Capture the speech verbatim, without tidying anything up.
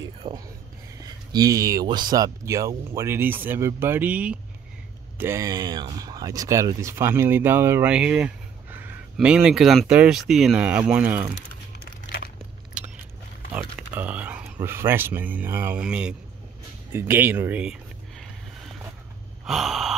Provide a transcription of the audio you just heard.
Yeah, what's up, yo? What it is, everybody? Damn, I just got this Family Dollar right here. Mainly because I'm thirsty and I, I want a, a, a refreshment, you know. I want me the Gatorade.